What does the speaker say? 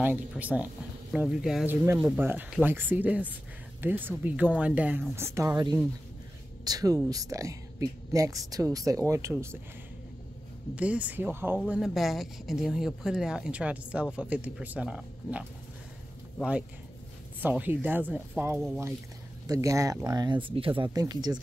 90%. I don't know if you guys remember, but like, see this? This will be going down starting Tuesday, next Tuesday or Tuesday. This he'll hold in the back and then he'll put it out and try to sell it for 50% off. No. Like, so he doesn't follow like the guidelines, because I think he just